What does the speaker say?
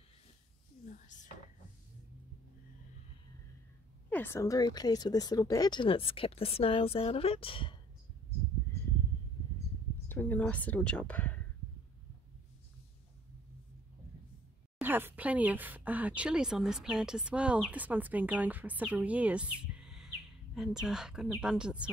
Nice. Yes, I'm very pleased with this little bed, and it's kept the snails out of it. It's doing a nice little job. I have plenty of chilies on this plant as well. This one's been going for several years and got an abundance.